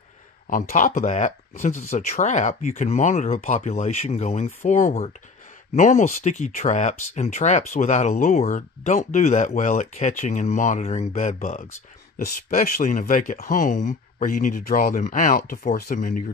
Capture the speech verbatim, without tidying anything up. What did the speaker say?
On top of that, since it's a trap, you can monitor the population going forward. Normal sticky traps and traps without a lure don't do that well at catching and monitoring bed bugs, especially in a vacant home where you need to draw them out to force them into your